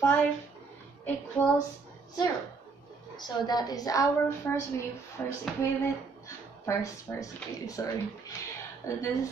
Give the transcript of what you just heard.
5 equals 0. So that is our first, we first equate it. First equate, sorry. This is